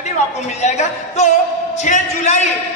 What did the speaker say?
आपको मिल जाएगा। तो 6 जुलाई।